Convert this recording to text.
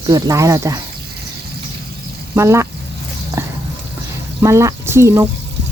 เกิดหลายแล้วจ้ะ มะละ มะละขี้นก